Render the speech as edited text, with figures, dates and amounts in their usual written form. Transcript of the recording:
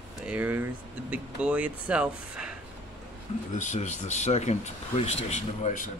There's the big boy itself. This is the second PlayStation device I